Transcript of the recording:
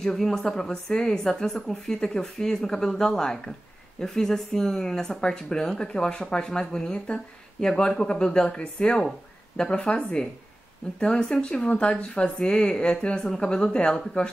Eu vim mostrar pra vocês a trança com fita que eu fiz no cabelo da Laika. Eu fiz assim nessa parte branca, que eu acho a parte mais bonita. E agora que o cabelo dela cresceu, dá pra fazer. Então eu sempre tive vontade de fazer trança no cabelo dela, porque eu acho